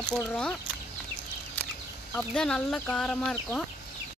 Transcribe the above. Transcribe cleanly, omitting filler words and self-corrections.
போடுறோம். அப்பதான் நல்லா காரமாக இருக்கும்.